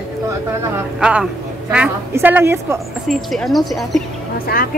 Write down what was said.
Ito na lang ha. Oo. Ha? Isa lang, yes po. Kasi si ano, si ate. Oh, sa akin.